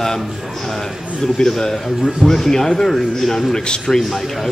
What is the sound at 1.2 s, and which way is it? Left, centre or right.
Speech, centre.